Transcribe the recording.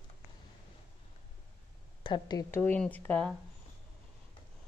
32 inch का।